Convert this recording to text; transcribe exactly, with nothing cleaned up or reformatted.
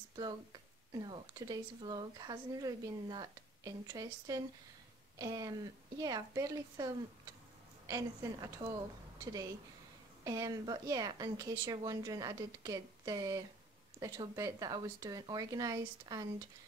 Blog, no, today's vlog hasn't really been that interesting. Um, yeah, I've barely filmed anything at all today. Um, but yeah, in case you're wondering, I did get the little bit that I was doing organised, and